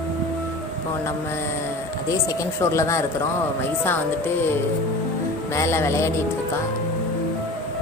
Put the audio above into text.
இப்போ நம்ம அதே செகண்ட் ஃப்ளோரில் தான் இருக்கிறோம். மைசா வந்துட்டு மேலே விளையாடிட்டு இருக்கா.